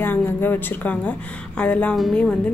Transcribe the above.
அங்கங்கே வச்சுருக்காங்க. அதெல்லாமே வந்து.